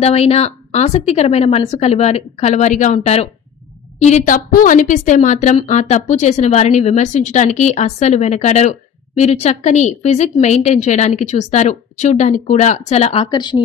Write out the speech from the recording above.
అందమైన ఆసక్తికరమైన మనసు కలవారిగా ఉంటారు. ఇది తప్పు అనిపిస్తే మాత్రం ఆ తప్పు చేసిన వారిని విమర్శించడానికి అస్సలు వెనకాడరు. వీరు చక్కని ఫిజిక్ మెయింటైన్ చేయడానికి చూస్తారు. చూడ్డానికి కూడా చాలా ఆకర్షణీయ.